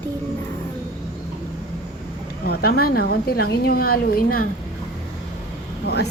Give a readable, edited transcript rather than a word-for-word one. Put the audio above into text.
Lang. O, tama na. Konti lang. Inyong haluin na. O,